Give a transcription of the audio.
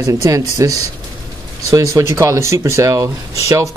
Intense. This is what you call the supercell shelf.